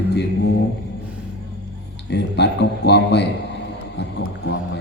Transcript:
ถืกหมู่ ปัดกองๆ ไว้ ปัดกองๆ ไว้